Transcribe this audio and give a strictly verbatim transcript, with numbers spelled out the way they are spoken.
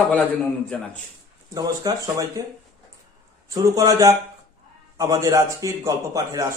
বলার জন্য অনুরোধ জানাচ্ছি। নমস্কার সবাইকে। শুরু করা যাক আমাদের আজকের গল্প পাঠের।